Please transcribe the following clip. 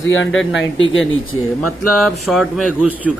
390 के नीचे, मतलब शॉर्ट में घुस चुका।